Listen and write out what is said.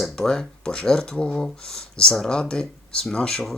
Себе пожертвував заради нашого.